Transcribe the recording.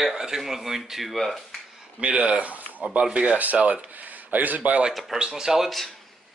I think I'm going to I bought a big ass salad. I usually buy like the personal salads.